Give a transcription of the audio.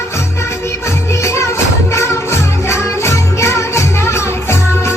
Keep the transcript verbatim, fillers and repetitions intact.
हाताने बांधिला होता माझ्या लाडक्या गणाचा.